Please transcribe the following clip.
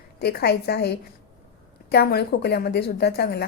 ते खायचं आहे. त्यामुळे खोकल्यामध्ये सुद्धा चांगला.